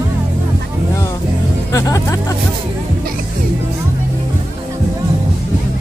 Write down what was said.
No.